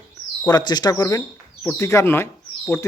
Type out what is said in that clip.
করার চেষ্টা করবেন, প্রতিকার নয়।